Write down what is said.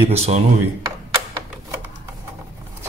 Pessoal, não vi.